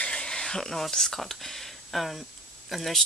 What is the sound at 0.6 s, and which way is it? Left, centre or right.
Speech, centre.